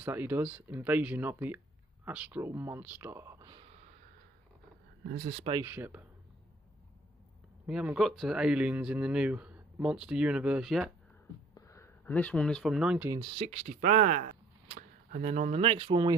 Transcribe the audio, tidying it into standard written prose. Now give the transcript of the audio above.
That he does, Invasion of the Astral Monster. There's a spaceship. We haven't got to aliens in the new monster universe yet. And this one is from 1965. And then on the next one we